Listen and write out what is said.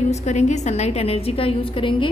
Use करेंगे, sunlight energy का use करेंगे।